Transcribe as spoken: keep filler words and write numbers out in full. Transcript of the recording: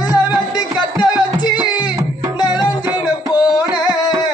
வெட்டி கட்ட வச்சு நெலஞ்சின்னு போன.